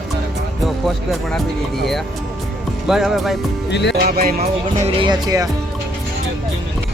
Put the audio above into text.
જો ફોસ્કર પણ આપી દીધી છે. બસ હવે ભાઈ, આ ભાઈ માવો બનાવી રહ્યા છે.